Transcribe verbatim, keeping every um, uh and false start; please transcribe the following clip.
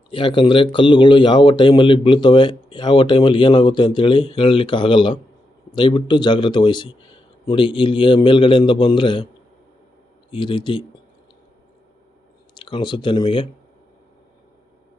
ಯಾಕಂದರೆ ಕಲ್ಲುಗಳು ಯಾವ ಟೈಮಲ್ಲಿ ಬೀಳ್ತವೆ, ಯಾವ ಟೈಮಲ್ಲಿ ಏನಾಗುತ್ತೆ ಅಂತೇಳಿ ಹೇಳಲಿಕ್ಕೆ ಆಗಲ್ಲ. ದಯವಿಟ್ಟು ಜಾಗ್ರತೆ ವಹಿಸಿ. ನೋಡಿ, ಇಲ್ಲಿ ಮೇಲ್ಗಡೆಯಿಂದ ಬಂದರೆ ಈ ರೀತಿ ಕಾಣಿಸುತ್ತೆ ನಿಮಗೆ.